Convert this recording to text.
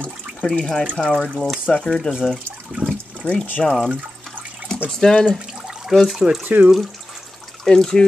Pretty high-powered little sucker, does a great job. Which then goes to a tube into